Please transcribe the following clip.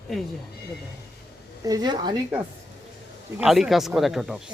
এই যে এটা দেখেন। এই যে আরি কাজ, ঠিক আছে? আড়ি কাজ করে একটা টপস।